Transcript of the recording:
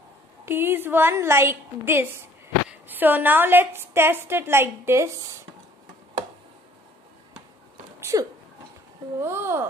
Tease one like this. So now let's test it like this. Whoa.